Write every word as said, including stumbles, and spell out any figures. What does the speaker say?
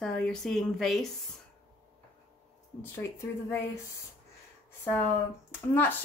So you're seeing vase, straight through the vase. So I'm not sure.